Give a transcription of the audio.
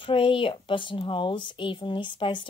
Three buttonholes evenly spaced